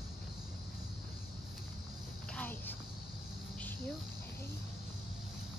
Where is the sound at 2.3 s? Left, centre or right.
Centre.